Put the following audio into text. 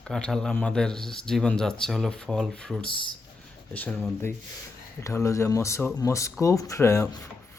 কাঁঠাল আমাদের জীবন যাচ্ছে হলো ফল ফ্রুটস এসবের মধ্যেই। এটা হলো যে মস্কো।